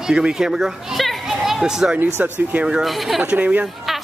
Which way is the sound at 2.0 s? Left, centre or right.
Right.